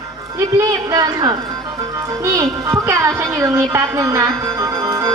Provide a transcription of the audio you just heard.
รีบๆเดินเถอะ นี่พวกแกรอฉันอยู่ตรงนี้แป๊บหนึ่งนะ